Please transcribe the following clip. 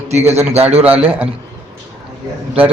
तिघेजण गाडीवर आले आणि डायरेक्ट.